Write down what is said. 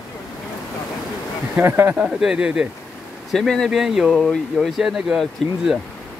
对对对，前面那边有一些那个亭子。